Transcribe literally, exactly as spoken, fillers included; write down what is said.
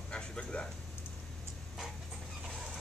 Actually, look at that.